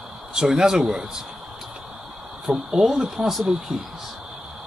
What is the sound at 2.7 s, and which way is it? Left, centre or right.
Speech, centre.